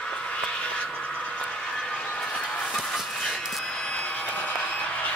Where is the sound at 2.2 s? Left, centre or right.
Left.